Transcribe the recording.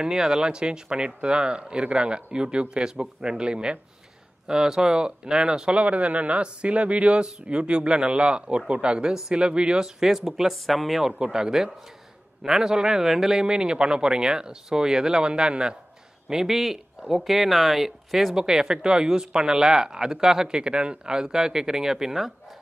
பண்ணி அதெல்லாம் சேஞ்ச் பண்ணிட்டு தான் இருக்கிறாங்க யூடியூப், ஃபேஸ்புக் ரெண்டுலேயுமே. ஸோ நான் என்ன சொல்ல வர்றது என்னென்னா, சில வீடியோஸ் யூடியூப்பில் நல்லா ஒர்க் அவுட் ஆகுது, சில வீடியோஸ் ஃபேஸ்புக்கில் செம்மையாக ஒர்க் அவுட் ஆகுது. நான் என்ன சொல்கிறேன், ரெண்டுலேயுமே நீங்கள் பண்ண போகிறீங்க. ஸோ எதில் வந்தால் என்ன, மேபி ஓகே நான் ஃபேஸ்புக்கை எஃபெக்டிவாக யூஸ் பண்ணலை அதுக்காக கேட்குறீங்க அப்படின்னா.